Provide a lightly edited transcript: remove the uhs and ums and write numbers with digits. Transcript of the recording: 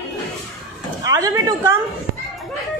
आ जाओ बेटू, कम।